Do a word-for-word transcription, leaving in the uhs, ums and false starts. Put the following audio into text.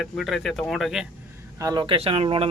Metre ಐತೆ, ತೊಗೊಂಡೋಗಿ ಆ ಲೊಕೇಶನಲ್ಲಿ ನೋಡೋಣ.